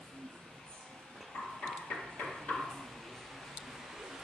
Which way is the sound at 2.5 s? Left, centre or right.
Centre.